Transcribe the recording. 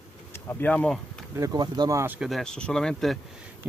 Abbiamo delle covate da maschio adesso, solamente.